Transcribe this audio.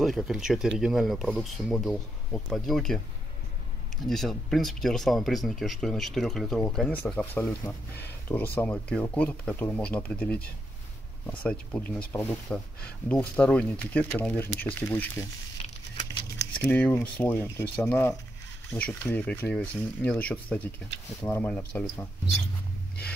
Как отличать оригинальную продукцию Mobil от подделки. Здесь, в принципе, те же самые признаки, что и на 4-литровых канистрах, абсолютно то же самое QR-код, по которому можно определить на сайте подлинность продукта. Двухсторонняя этикетка на верхней части бочки с клеевым слоем, то есть она за счет клея приклеивается, не за счет статики. Это нормально абсолютно.